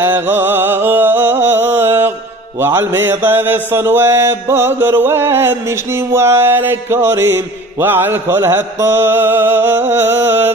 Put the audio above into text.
ועל מיטב الصن وبقر ومشنيم وعلى الكريم وعلى كل هالطب.